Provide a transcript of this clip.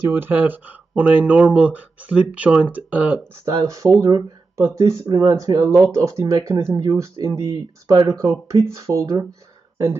You would have on a normal slip joint style folder, but this reminds me a lot of the mechanism used in the Spyderco Pitts folder. And